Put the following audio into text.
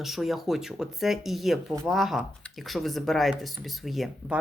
Що я хочу. Оце і є повага, якщо ви забираєте собі своє.